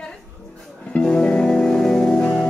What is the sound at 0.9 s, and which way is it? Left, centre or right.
Music, centre.